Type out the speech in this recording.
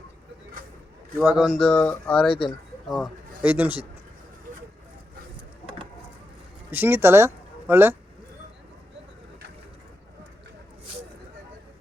ಇವಾಗ ಒಂದು 6 ಐತೇನು? ಹಾಂ, 5 ನಿಮಿಷ ಇತ್ತು. ಫಿಶಿಂಗ್ ಇತ್ತಲ್ಲ ಒಳ್ಳೆ.